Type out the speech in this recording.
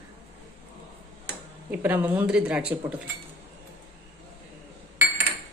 இப்போ நம்ம முந்திரி திராட்சை போட்டுக்கலாம்.